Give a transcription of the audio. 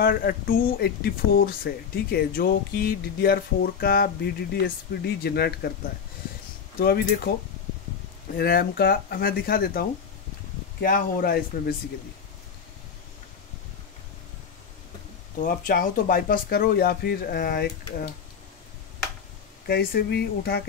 284 से, ठीक है, जो कि DDR4 का VDD SPD generate करता है। तो अभी देखो रैम का मैं दिखा देता हूँ क्या हो रहा है इसमें बेसिकली। तो आप चाहो तो बाईपास करो या फिर एक कैसे भी उठा के।